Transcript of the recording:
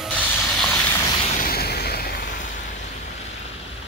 (no speech)